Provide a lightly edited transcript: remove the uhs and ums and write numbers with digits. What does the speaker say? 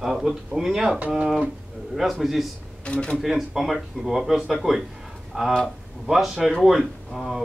А вот у меня, раз мы здесь на конференции по маркетингу, вопрос такой. А ваша роль